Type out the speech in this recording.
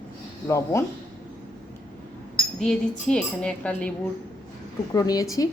লবণ দিয়ে দিচ্ছি। এখানে একটা লেবুর টুকরো নিয়েছি।